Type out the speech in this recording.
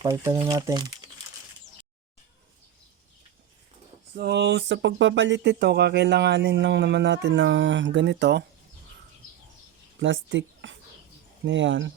Palitan na natin. So, sa pagpapalit nito, kakailanganin lang naman natin ng ganito. Plastic na yan.